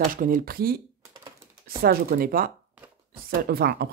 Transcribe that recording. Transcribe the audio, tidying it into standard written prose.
Ça, je connais le prix. Ça, je connais pas. Ça, enfin, après,